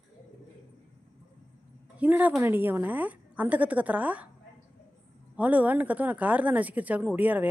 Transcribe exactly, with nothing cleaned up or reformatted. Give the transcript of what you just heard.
என்னடா பண்ண நீ அவனை? அந்த கற்று கத்துறா, வாழு வாழுன்னு கத்துவ. நான் கார் தான் நசுக்கிருச்சாக்குன்னு ஒடியார.